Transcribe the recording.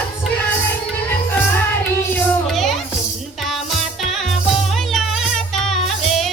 કર્યું. કુંતા માતા બોલાતા.